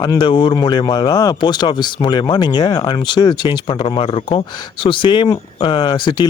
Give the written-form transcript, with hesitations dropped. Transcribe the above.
அந்த ஊர் மூலயமா தான் போஸ்ட் ஆஃபீஸ் மூலயமா நீங்கள் அனுப்பிச்சு சேஞ்ச் பண்ணுற மாதிரி இருக்கும். ஸோ சேம் சிட்டியில்.